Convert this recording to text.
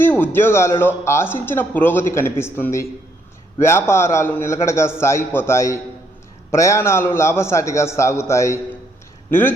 ఉద్యోగాలలో ఆశించిన పురోగతి కనిపిస్తుంది. వ్యాపారాలు నిలకడగా సాగిపోతాయి. ప్రయాణాలు లాభసాటిగా సాగుతాయి.